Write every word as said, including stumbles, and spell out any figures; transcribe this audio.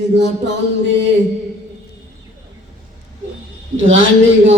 Not only learning.